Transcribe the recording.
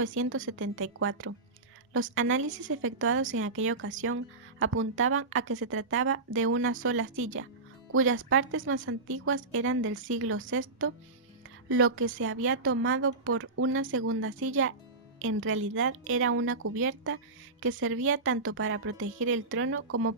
1974. Los análisis efectuados en aquella ocasión apuntaban a que se trataba de una sola silla, cuyas partes más antiguas eran del siglo VI. Lo que se había tomado por una segunda silla en realidad era una cubierta que servía tanto para proteger el trono como